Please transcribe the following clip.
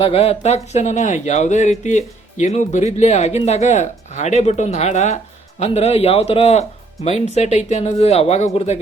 ತಕ್ಷಣನ ಯಾವುದೇ ರೀತಿ ಏನೂ ಬರಿದ್ಲೆ ಆಗಿಂದಾಗ ಹಾಡೇ ಬಿಟ್ಟು ಒಂದು ಹಾಡ. ಅಂದ್ರೆ ಯಾವ ಥರ ಮೈಂಡ್ ಸೆಟ್ ಐತೆ ಅನ್ನೋದು ಅವಾಗ ಗುರ್ತಾಗ.